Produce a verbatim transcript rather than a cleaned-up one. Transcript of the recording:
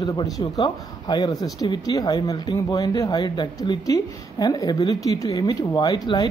ഇത് പഠിച്ചു വെക്കുക. High resistivity, high melting point, high ductility and ability to emit white light.